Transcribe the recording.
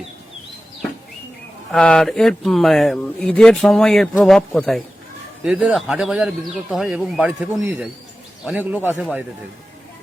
আর এর মানে ঈদের সময় এর প্রভাব কোথায়? এদের হাটে বাজারে বিক্রি করতে হয় এবং বাড়ি থেকেও নিয়ে যায়, অনেক লোক আসে বাইরে থেকে।